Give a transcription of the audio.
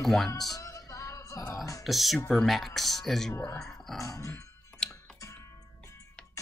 Ones. The Super Max, as you were.